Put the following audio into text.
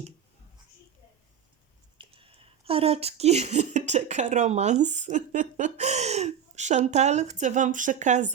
A raczki czeka romans. Chantal chce Wam przekazać.